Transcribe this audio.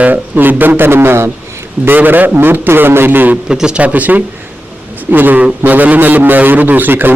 ಇದ್ದಂಥ ನಮ್ಮ ದೇವರ ಮೂರ್ತಿಗಳನ್ನು ಇಲ್ಲಿ ಪ್ರತಿಷ್ಠಾಪಿಸಿ, ಇದು ಮೊದಲಿನಲ್ಲಿ ಇರುವುದು ಶ್ರೀ.